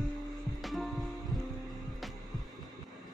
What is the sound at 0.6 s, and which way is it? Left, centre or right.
Music, centre.